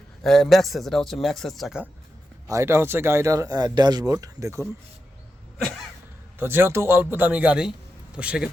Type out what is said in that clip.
ম্যাক্সেস, এটা হচ্ছে ম্যাক্সেস চাকা। আর এটা হচ্ছে গাড়িটার ড্যাশবোর্ড দেখুন। তো যেহেতু অল্প দামি গাড়ি, তো সেক্ষেত্রে।